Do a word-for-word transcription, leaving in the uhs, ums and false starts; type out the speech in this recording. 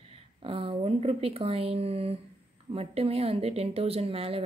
One rupee coin மட்டுமே வந்து ten thousand மேலே.